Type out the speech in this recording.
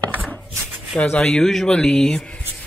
Because I usually